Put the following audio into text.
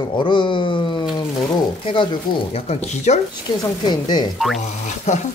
얼음으로 해가지고 약간 기절시킨 상태인데, 와.